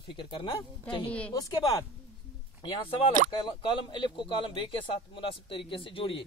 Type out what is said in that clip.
फिक्र करना चाहिए। उसके बाद यहाँ सवाल है, कॉलम अलिफ को कॉलम बे के साथ मुनासिब तरीके से जोड़िए।